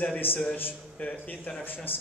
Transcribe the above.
Research, Interaction.